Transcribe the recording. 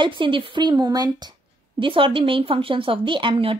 Helps in the free movement. These are the main functions of the amniotic.